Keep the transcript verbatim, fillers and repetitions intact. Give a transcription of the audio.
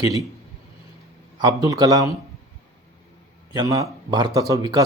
केली. अब्दुल कलाम यांना भारताचा विकास.